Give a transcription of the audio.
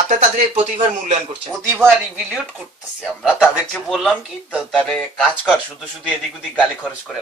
আপনারা তাদের প্রতিভার মূল্যায়ন করছেন, প্রতিভা রিভিলিউট করতেছি আমরা। তাদেরকে বললাম কি, তাহলে কাজ কর, শুধু শুধু এদিক ওদিক গালি খরচ করে।